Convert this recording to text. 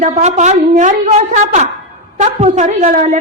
ಪಾಪ ಇನ್ಯಾರಿಗೋ ಶಾಪ, ತಪ್ಪು ಸರಿಗಳ.